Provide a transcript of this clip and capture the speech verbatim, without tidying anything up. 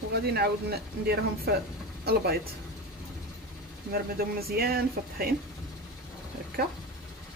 وغادي نعاود نديرهم في البيض، نمرمدهم مزيان في الطحين هكا.